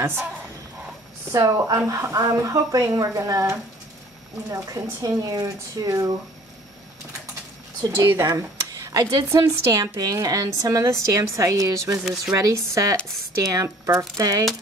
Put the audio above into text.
So I'm hoping we're gonna, you know, continue to do them. I did some stamping, and some of the stamps I used was this Ready Set Stamp Birthday.